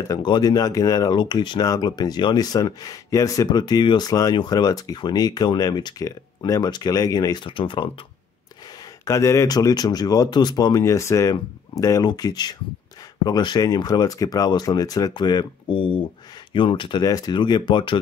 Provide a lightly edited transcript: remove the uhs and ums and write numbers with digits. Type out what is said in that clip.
Godina general Lukić naglo penzionisan jer se protivio slanju hrvatskih vojnika u nemačke legije na istočnom frontu. Kada je reč o ličnom životu, spominje se da je Lukić proglašenjem Hrvatske pravoslavne crkve u junu 42. počeo.